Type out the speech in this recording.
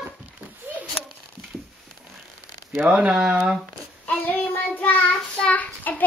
Fiona! E l'ho mangiata. E